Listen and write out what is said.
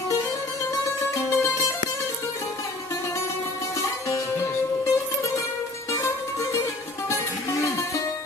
(no speech)